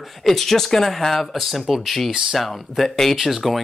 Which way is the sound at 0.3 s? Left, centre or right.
Centre.